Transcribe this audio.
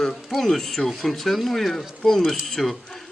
Повністю функціонує, повністю.